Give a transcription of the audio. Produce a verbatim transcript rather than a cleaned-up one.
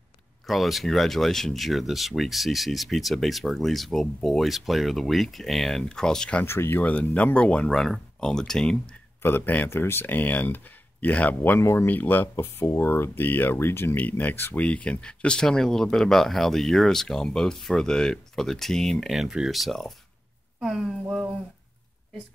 Carlos, congratulations. You're this week's C C's Pizza Batesburg-Leesville Boys Player of the Week. And cross country, you are the number one runner on the team for the Panthers. And you have one more meet left before the uh, region meet next week. And just tell me a little bit about how the year has gone, both for the for the team and for yourself. Um, well, it's